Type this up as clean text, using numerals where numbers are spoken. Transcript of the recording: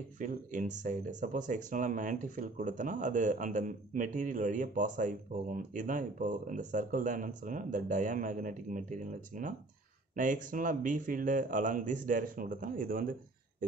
Field inside. Suppose எக்ஸ்டர்னலாக magnetic field கொடுத்தனா அது அந்த மெட்டீரியல் வழியாக பாஸ் ஆகி போகும். இதுதான் இப்போது இந்த சர்க்கிள் தான் என்னென்னு சொல்லுங்கள், இந்த டயாமேக்னெட்டிக் மெட்டீரியல் வச்சிங்கன்னா நான் எக்ஸ்டர்னலாக B field along this direction கொடுத்தா இது வந்து.